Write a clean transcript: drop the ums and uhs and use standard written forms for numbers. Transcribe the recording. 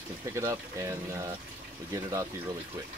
Can pick it up and we get it out to you really quick.